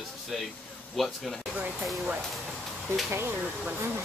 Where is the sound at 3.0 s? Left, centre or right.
Right.